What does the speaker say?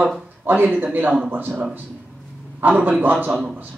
अलिअलि त मिलाउनु पर्छ रमेशले, हाम्रो पनि घर चल्नुपर्छ।